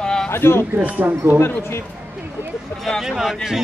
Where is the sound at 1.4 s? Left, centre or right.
Left.